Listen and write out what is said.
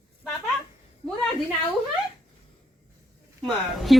બાપા, હું રાંધીને આવું હા. મારું.